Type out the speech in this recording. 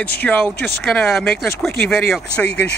It's Joe, just gonna make this quickie video so you can